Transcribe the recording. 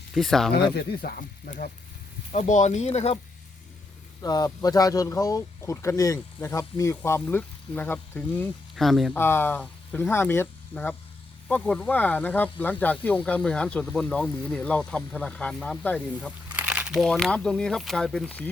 ที่สามครับ เฟสที่3นะครับ บ่อนี้นะครับ ประชาชนเขาขุดกันเองนะครับ มีความลึกนะครับถึง 5 เมตร ถึง 5 เมตรนะครับ ปรากฏว่านะครับหลังจากที่องค์การบริหารส่วนตำบลหนองหมีเนี่ยเราทำธนาคารน้ำใต้ดินครับ บ่อน้ำตรงนี้ครับกลายเป็นสี